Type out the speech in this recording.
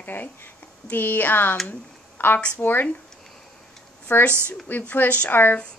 Okay. The aux board. First, we push our